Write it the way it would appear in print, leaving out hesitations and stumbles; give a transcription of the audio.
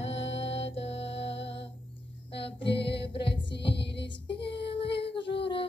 Превратились в белых журавлят.